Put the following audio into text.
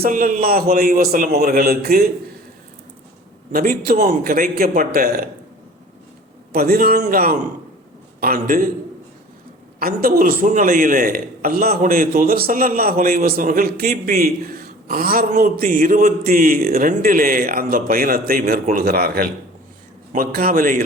ஸல்லல்லாஹு அலைஹி வஸல்லம் அவர்களுக்கு நபித்துவம் கிடைக்கப்பட்ட 14ஆம் ஆண்டு அந்த ஒரு சூழ்நிலையிலே அல்லாஹுடைய தூதர் ஸல்லல்லாஹு அலைஹி வஸல்லம் அவர்கள் கிபி 622 அந்த பயணத்தை மேற்கொள்கிறார்கள். மக்காவிலே.